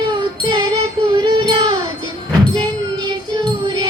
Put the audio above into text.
ഉത്തര കുരുരാജൻ ധന്യശൂര.